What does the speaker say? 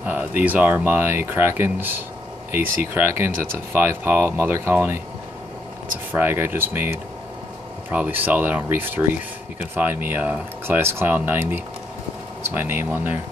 These are my Krakens, AC Krakens. That's a 5-polyp mother colony. It's a frag I just made. I'll probably sell that on Reef to Reef. You can find me Class Clown 90. That's my name on there.